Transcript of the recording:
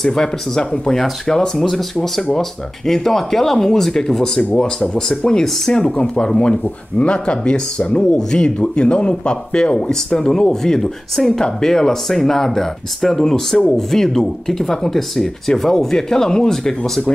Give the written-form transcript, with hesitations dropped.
Você vai precisar acompanhar aquelas músicas que você gosta. Então, aquela música que você gosta, você conhecendo o campo harmônico na cabeça, no ouvido e não no papel, estando no ouvido, sem tabela, sem nada, estando no seu ouvido, o que que vai acontecer? Você vai ouvir aquela música que você conhece.